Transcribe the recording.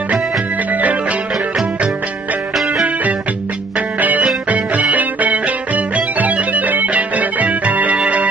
(no speech)